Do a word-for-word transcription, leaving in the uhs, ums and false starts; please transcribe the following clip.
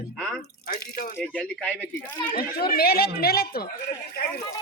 ಹಾ, ಏ, ಜಲ್ದಿ ಕಾಯ್ಬೇಕೀಗ. ಒಂಚೂರು ಮೇಲೆತ್ತು ಮೇಲೆತ್ತು.